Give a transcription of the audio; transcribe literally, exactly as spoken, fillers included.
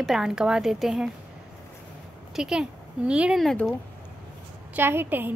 प्राण गंवा देते हैं। ठीक है, नीड़ न दो चाहे टहनी।